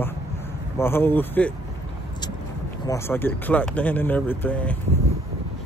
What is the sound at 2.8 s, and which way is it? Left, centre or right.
Speech, centre.